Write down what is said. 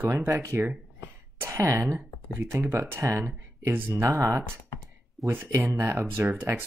Going back here, 10, if you think about 10, is not within that observed x